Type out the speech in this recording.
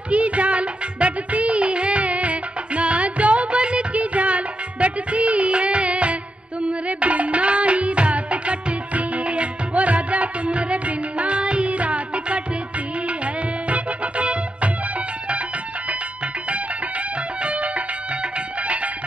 की झाल डटती है, ना जौबन की झाल डटती है, तुमरे बिना ही रात कटती है, ओ राजा तुमरे बिना ही रात कटती है।